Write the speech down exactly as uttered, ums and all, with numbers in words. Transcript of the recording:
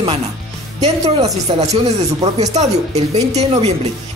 Semana, dentro de las instalaciones de su propio estadio, el veinte de noviembre.